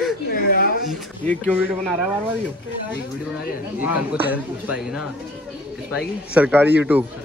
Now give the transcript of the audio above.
ये क्यों वीडियो बना रहा है बार बार? ये वीडियो बना रहा है, ये कल को चैनल पूछ पाएगी ना, किस पाएगी? सरकारी यूट्यूब।